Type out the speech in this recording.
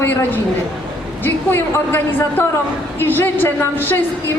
Rodziny. Dziękuję organizatorom i życzę nam wszystkim.